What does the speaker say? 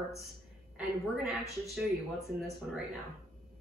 And we're gonna actually show you what's in this one right now.